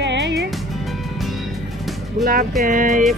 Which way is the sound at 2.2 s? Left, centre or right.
Right.